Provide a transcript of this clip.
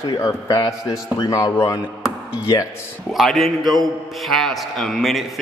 Our fastest 3-mile run yet. I didn't go past a minute.